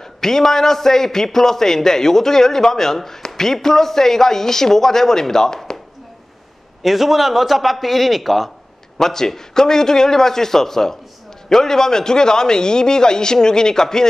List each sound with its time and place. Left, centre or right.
0.2 s a man's voice: centre
6.8 s a man's voice: centre
8.9 s a man's voice: centre